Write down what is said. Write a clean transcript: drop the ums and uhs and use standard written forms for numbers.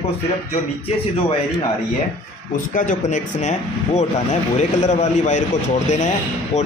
को सिर्फ जो नीचे से जो वायरिंग आ रही है उसका जो कनेक्शन है वो उठाना है, भूरे कलर वाली वायर को छोड़ देना है और।